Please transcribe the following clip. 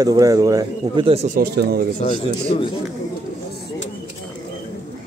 Добре, добре. Опитай с още едно да го съчетаеш.